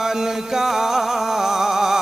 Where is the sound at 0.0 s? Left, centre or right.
Centre.